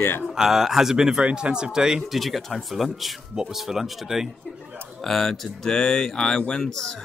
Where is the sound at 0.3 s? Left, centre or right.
Centre.